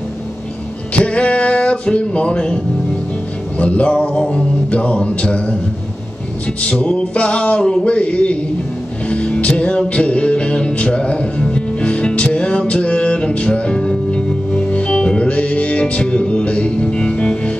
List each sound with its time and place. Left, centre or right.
0.9 s a sound: left
3.5 s music: left
6.6 s music: left